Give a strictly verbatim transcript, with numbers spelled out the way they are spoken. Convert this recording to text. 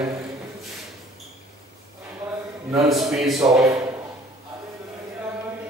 Null space of.